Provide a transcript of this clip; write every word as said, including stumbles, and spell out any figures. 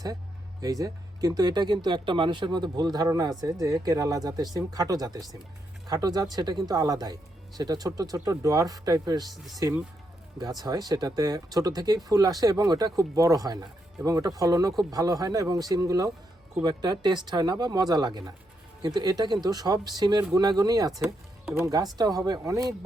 এই যে, কিন্তু এটা কিন্তু একটা মানুষের মধ্যে ভুল ধারণা আছে যে কেরালা জাতের সিম খাটো জাতের সিম। খাটো জাত সেটা কিন্তু আলাদাই, সেটা ছোট্ট ছোট্ট ডোয়ার্ফ টাইপের সিম গাছ হয়, সেটাতে ছোট থেকেই ফুল আসে এবং ওটা খুব বড় হয় না এবং ওটা ফলনও খুব ভালো হয় না এবং সিমগুলোও খুব একটা টেস্ট হয় না বা মজা লাগে না। কিন্তু এটা কিন্তু সব সিমের গুণাগুণই আছে এবং গাছটাও হবে অনেক।